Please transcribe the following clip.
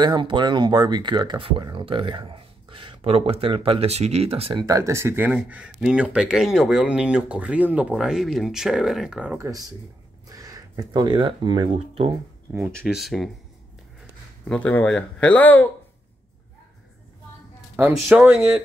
Dejan poner un barbecue acá afuera, no te dejan. Pero puedes tener un par de sillitas, sentarte. Si tienes niños pequeños, veo a los niños corriendo por ahí, bien chévere, claro que sí. Esta unidad me gustó muchísimo. No te me vayas. Hello. I'm showing it.